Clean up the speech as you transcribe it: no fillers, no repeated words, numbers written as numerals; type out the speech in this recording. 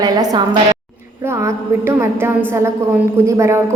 ಎಲ್ಲ ಸಾಂಬಾರು ಹಾಕ್ಬಿಟ್ಟು ಮತ್ತೆ ಒಂದು ಸಲ ಒಂದು ಕುದಿ ಬರೋವರೆಗೂ.